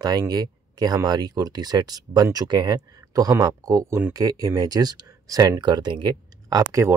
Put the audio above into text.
बताएंगे कि हमारी कुर्ती सेट्स बन चुके हैं, तो हम आपको उनके इमेजेस सेंड कर देंगे आपके।